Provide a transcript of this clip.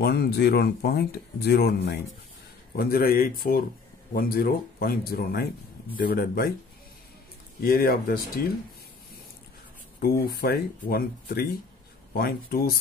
101.09, 108410.09 divided by area of the steel 2513.27.